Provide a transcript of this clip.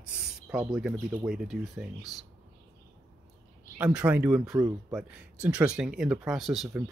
It's probably going to be the way to do things. I'm trying to improve, but it's interesting, in the process of